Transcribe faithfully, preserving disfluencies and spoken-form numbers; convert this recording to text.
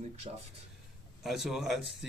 Nicht geschafft? Also als die